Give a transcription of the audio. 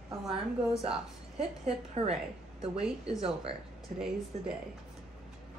Alarm goes off. Hip, hip, hooray. The wait is over. Today's the day.